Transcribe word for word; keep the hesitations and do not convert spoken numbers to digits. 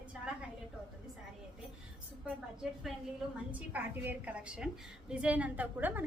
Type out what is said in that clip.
చాలా హైలైట్ అవుతుంది శారీ అయితే. సూపర్ బడ్జెట్ ఫ్రెండ్లీలో మంచి party wear collection. Design అంతా కూడా మనకి.